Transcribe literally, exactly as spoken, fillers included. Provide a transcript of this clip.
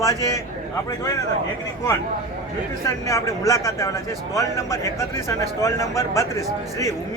આજે આપણે જોઈએ ને તો એગ્રીકોન ન્યુટ્રિશનની આપણે મુલાકાત આવેલા છે, સ્ટોલ નંબર એકત્રીસ અને સ્ટોલ નંબર બત્રીસ, શ્રી ઉમિયા.